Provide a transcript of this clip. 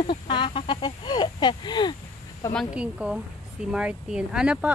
Pamangkin ko, si Martin. Ano po?